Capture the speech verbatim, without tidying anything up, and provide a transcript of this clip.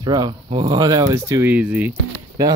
Throw. Whoa, that was too easy. That